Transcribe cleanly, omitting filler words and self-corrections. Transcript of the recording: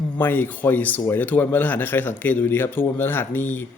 ไม่ค่อยสวยและทุกวันพฤหัสถ้าใครสังเกตดูดีครับทุกวันพฤหัสนี่